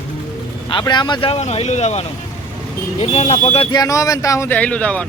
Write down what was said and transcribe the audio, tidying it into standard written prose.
આપણે આમાં જ જવાનું, હાયલું જવાનું. ગિરનારના પગથિયા ન આવે ને ત્યાં સુધી હાયલું જવાનું.